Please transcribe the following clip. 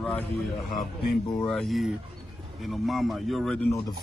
Right here, I have Bimbo right here. You know, Mama, you already know the.